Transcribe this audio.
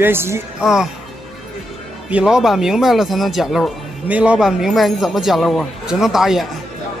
学习啊，比老板明白了才能捡漏，没老板明白你怎么捡漏啊？只能打眼。